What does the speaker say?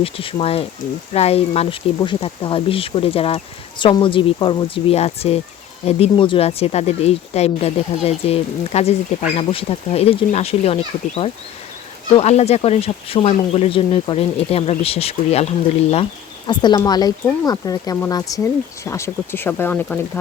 বৃষ্টির সময় প্রায় মানুষকে বসে থাকতে হয়, বিশেষ করে যারা শ্রমজীবী কর্মজীবী আছে, দিনমজুর আছে, তাদের এই টাইমটা দেখা যায় যে কাজে যেতে পারে না, বসে থাকতে হয়। এদের জন্য আসলে অনেক ক্ষতিকর। তো আল্লাহ যা করেন সব সময় মঙ্গলের জন্যই করেন, এটাই আমরা বিশ্বাস করি, আলহামদুলিল্লাহ। আসসালামু আলাইকুম, আপনারা কেমন আছেন? আশা করছি সবাই অনেক অনেক ভালো।